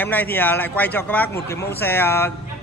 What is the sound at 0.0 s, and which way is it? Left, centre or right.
Speech, centre.